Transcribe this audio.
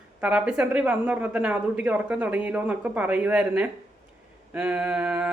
Therapy സെൻറ്ററിൽ വന്ന ഉടനെ തന്നെ ആദൂട്ടിക്ക് ഉറക്കം തുടങ്ങിയല്ലോ എന്നൊക്കെ പറയുമായിരുന്നേ.